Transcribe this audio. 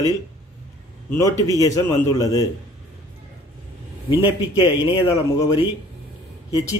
Notification வந்துள்ளது. விண்ணப்பிக்க இணையதள முகவரி.